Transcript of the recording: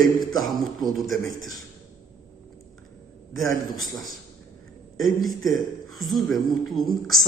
Evlilik daha mutlu olur demektir. Değerli dostlar, evlilikte huzur ve mutluluğun kısa